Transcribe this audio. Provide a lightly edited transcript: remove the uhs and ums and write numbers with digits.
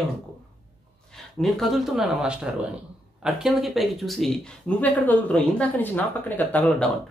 అనుకో, నేను కదులుతున్నానా మాస్టారు అని. ఆడు కిందకి పైకి చూసి నువ్వెక్కడ కదులుతున్నావు, ఇందాక నుంచి నా పక్కనే కదా తగలడ్డావు అంటాడు.